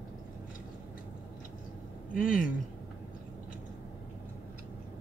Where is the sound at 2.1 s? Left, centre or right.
Left.